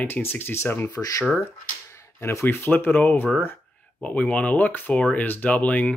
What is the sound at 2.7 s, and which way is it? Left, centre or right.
Speech, left.